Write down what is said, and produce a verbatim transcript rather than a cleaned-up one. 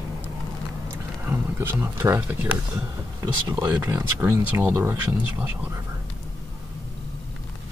I don't think there's enough traffic here to justify advanced greens in all directions, but whatever.